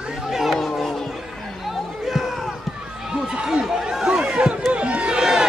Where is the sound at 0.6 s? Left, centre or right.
Centre.